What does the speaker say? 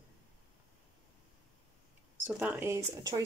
So that is a choice.